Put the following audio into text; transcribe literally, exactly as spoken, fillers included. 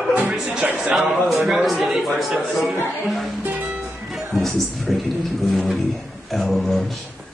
And this is the Freaky Deaky Boogie Woogie album launch.